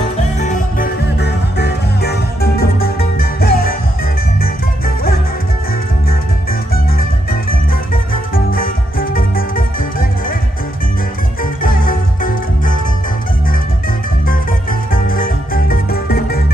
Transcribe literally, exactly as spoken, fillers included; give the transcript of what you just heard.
Tengo que van a bailar.